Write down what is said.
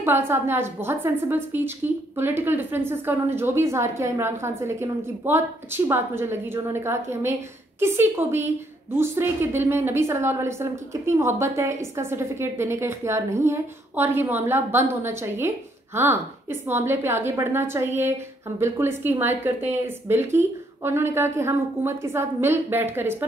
इकबाल साहब ने आज बहुत सेंसिबल स्पीच की। पॉलिटिकल डिफरेंसेस का उन्होंने जो भी इजहार किया इमरान खान से, लेकिन उनकी बहुत अच्छी बात मुझे लगी जो उन्होंने कहा कि हमें किसी को भी दूसरे के दिल में नबी सल्लल्लाहु अलैहि वसल्लम की कितनी मोहब्बत है इसका सर्टिफिकेट देने का इख्तियार नहीं है और ये मामला बंद होना चाहिए। हाँ, इस मामले पे आगे बढ़ना चाहिए, हम बिल्कुल इसकी हिमायत करते हैं इस बिल की। और उन्होंने कहा कि हम हुकूमत के साथ मिल बैठकर इस पर।